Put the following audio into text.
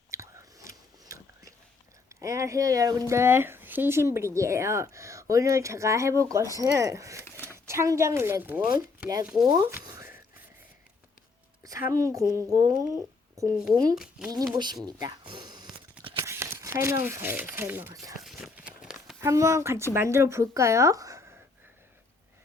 안녕하세요 여러분들, 신신브릭이에요. 오늘 제가 해볼 것은 창작 레고 30000 미니봇입니다. 설명서예요, 설명서. 한번 같이 만들어 볼까요?